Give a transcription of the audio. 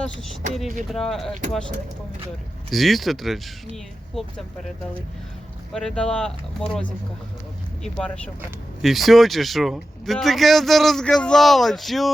Що 4 відра квашених помідорів. З'їсти треба? Ні, хлопцям передали. Передала Морозівка і Баришівка. І все, чи що? Ти Да. таке це розказала, чу?